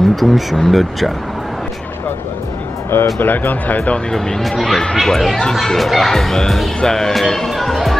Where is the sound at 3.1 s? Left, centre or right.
Left.